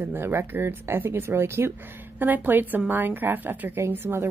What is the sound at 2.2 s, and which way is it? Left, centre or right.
A woman's voice, right.